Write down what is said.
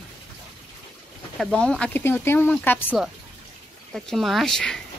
Tá bom? Aqui tem uma cápsula, ó. Tá aqui uma haste.